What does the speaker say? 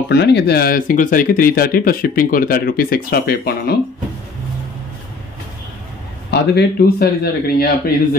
அப்படின்னா நீங்கள் சிங்கிள் சாரிக்கு 330 ப்ளஸ் ஷிப்பிங்க்கு ஒரு 30 rupees extra pay பண்ணணும். அதுவே டூ சாரீஸாக எடுக்கிறீங்க அப்போ இது.